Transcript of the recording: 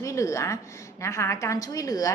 ช่วยเหลือนะคะ การช่วยเหลือ